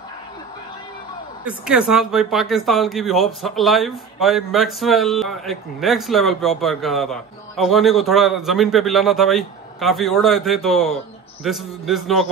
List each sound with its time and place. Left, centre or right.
1.4 s a man's voice: centre